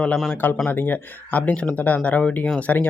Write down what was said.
இல்லாமல் எனக்கு கால் பண்ணாதீங்க அப்படின்னு சொன்னதோட அந்த ரவுடியும் சரிங்க.